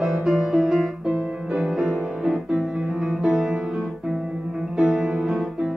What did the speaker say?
(no speech)